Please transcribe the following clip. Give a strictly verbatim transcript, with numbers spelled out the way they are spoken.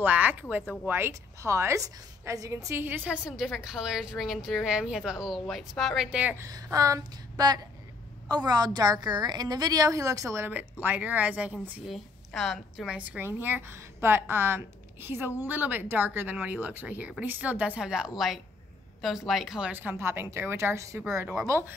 Black with white paws. As you can see, he just has some different colors ringing through him. He has that little white spot right there. Um, but overall darker. In the video, he looks a little bit lighter, as I can see um, through my screen here. But um, he's a little bit darker than what he looks right here. But he still does have that light, those light colors come popping through, which are super adorable.